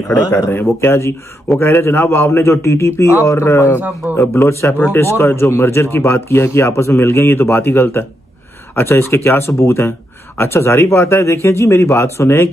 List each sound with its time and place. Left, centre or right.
0.7 s speech: left